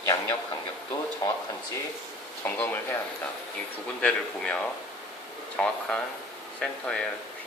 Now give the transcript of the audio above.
양옆 간격도 정확한지 점검을 해야 합니다. 이 두 군데를 보며 정확한 센터에.